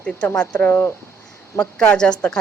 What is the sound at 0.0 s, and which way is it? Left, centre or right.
Speech, centre.